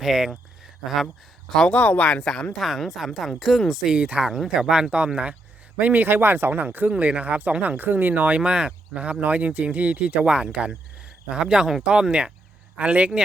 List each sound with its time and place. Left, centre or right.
0.0 s speech: centre
1.7 s speech: left
2.6 s speech: centre
3.8 s speech: right
5.9 s speech: right
8.4 s speech: centre